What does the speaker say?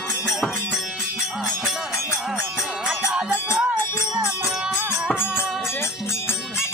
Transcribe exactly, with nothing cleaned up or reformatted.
அட்டாத கோபுரமா.